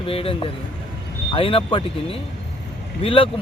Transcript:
వేయడం జరిగింది. అయినప్పటికీ వీళ్ళకు.